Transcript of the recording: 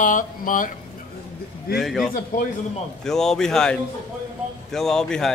These employees of the month. They'll all be hiding. They'll all be hiding.